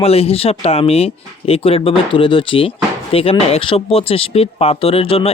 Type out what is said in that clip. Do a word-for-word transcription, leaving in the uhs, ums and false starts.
হিসাবটা আমি একুরেটভাবে তুলে ধরছি। তো এখানে একশো পঁচিশ ফিট পাথরের জন্য।